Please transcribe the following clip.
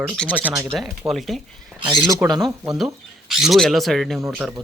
ತುಂಬ ಚೆನ್ನಾಗಿದೆ quality. And ಇಲ್ಲೂ ಕೂಡ ಒಂದು blue yellow side ನೀವು ನೋಡ್ತಾ ಇರ್ಬೋದು.